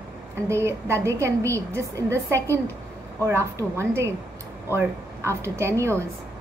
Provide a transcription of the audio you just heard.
And that they can be just in the second or after one day or after 10 years.